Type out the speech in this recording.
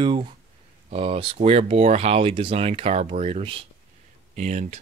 Square bore Holley design carburetors, and